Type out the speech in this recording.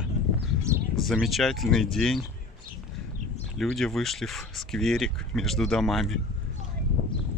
Замечательный день. Люди вышли в скверик между домами.